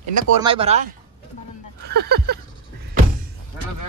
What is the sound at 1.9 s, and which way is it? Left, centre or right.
Speech, right.